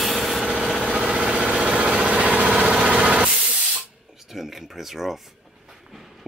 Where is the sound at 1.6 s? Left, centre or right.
Right.